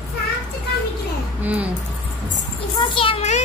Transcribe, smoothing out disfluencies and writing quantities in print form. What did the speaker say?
சாப்பிட்டு காமிக்கிறேன். ம். இப்போ ஓகேம்மா?